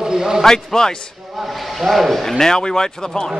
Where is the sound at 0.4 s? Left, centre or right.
Centre.